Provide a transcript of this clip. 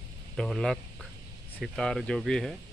ढोलक, सितार जो भी है।